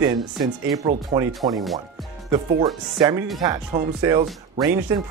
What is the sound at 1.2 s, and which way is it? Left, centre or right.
Speech, centre.